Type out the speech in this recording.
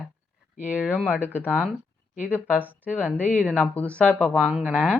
7 அடுக்கு தான். இது ஃபஸ்ட்டு வந்து இது நான் புதுசாக இப்போ வாங்கினேன்.